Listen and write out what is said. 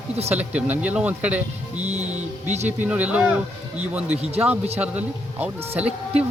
ಇದು ಸೆಲೆಕ್ಟಿವ್. ನನಗೆಲ್ಲೋ ಒಂದು ಕಡೆ ಈ ಬಿಜೆಪಿನವರೆಲ್ಲೋ ಈ ಒಂದು ಹಿಜಾಬ್ ವಿಚಾರದಲ್ಲಿ ಅವ್ರು ಸೆಲೆಕ್ಟಿವ್.